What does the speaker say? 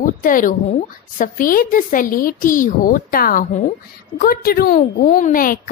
कबूतर हूँ, सफ़ेद सलेटी होता हूँ, गुटरू गू मैं।